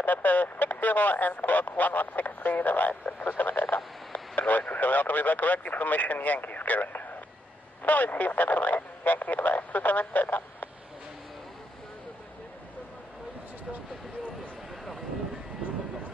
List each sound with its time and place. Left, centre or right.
0.0 s speech: left
2.9 s speech: left